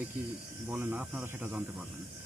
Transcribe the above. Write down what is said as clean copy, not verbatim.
কি বলে না, আপনারা সেটা জানতে পারবেন।